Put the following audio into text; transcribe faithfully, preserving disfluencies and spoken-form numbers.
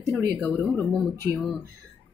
நிலத்தினுடைய கௌரவம் ரொம்ப முக்கியம்.